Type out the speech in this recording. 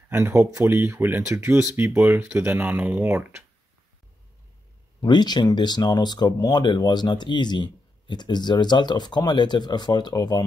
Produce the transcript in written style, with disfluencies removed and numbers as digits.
And hopefully will introduce people to the nano world. Reaching this nanoscope model was not easy. It is the result of cumulative effort over